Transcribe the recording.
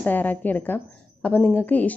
തയ്യാറാക്കിയെടുക്കാം. അപ്പോൾ നിങ്ങൾക്ക്